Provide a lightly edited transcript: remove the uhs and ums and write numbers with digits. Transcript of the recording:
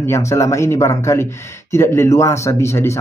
Yang selama ini barangkali tidak leluasa bisa disampaikan.